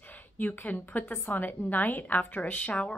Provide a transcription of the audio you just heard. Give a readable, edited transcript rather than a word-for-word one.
You can put this on at night after a shower.